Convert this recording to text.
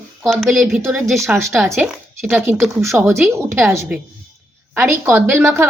কদবেলের ভিতরের যে শ্বাসটা আছে সেটা কিন্তু খুব সহজেই উঠে আসবে। আর এই কদবেল মাখা।